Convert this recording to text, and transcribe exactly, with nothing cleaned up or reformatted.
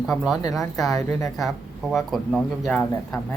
ความร้อนในร่างกายด้วยนะครับ เพราะว่าขนน้องยาวๆเนี่ยทำให้